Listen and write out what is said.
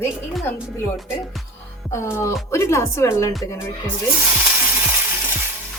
ഇനി നമുക്കിതിലോട്ട് ഒരു ഗ്ലാസ് വെള്ളം ഇട്ട് ഞാൻ ഒഴിക്കുന്നത്.